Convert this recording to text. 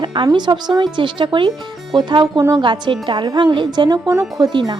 আমি সবসময় চেষ্টা করি কোথাও কোনো গাছের ডাল ভাঙলে যেন কোনো ক্ষতি না।